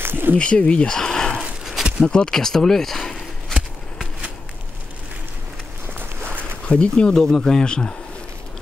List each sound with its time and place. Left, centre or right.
0.0 s a sound: right
0.4 s speech: left
5.9 s walk: right
6.7 s speech: left